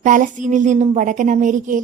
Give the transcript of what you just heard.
പാലസ്തീനിൽ നിന്നും വടക്കൻ അമേരിക്കയിൽ.